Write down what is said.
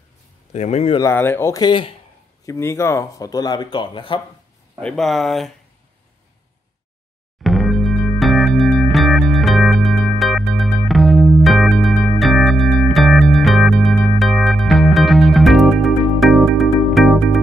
แต่ยังไม่มีเวลาเลยโอเคคลิปนี้ก็ขอตัวลาไปก่อนนะครับบ๊ายบาย